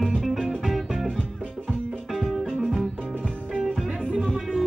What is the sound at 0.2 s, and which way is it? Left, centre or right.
Music, centre.